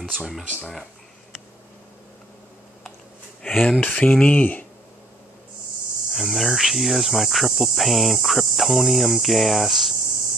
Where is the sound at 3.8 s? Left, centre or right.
Left.